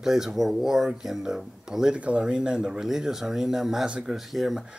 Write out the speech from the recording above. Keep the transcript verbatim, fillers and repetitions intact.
Place of our work, in the political arena, in the religious arena, massacres here.